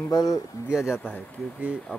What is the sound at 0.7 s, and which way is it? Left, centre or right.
Speech, centre.